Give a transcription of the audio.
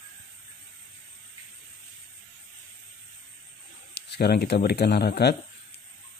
Sekarang kita berikan harakat.